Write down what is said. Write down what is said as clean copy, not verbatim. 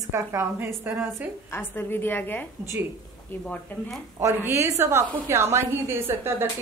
इसका काम है इस तरह से, अस्तर भी दिया गया है जी। ये बॉटम है और ये सब आपको क्यामा ही दे सकता है।